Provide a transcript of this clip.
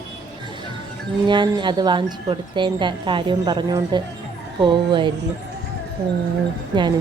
ഞാൻ അത് വാങ്ങിച്ചു കൊടുത്തതിന്റെ കാര്യം പറഞ്ഞുകൊണ്ട് പോവുമായിരുന്നു ഞാൻ.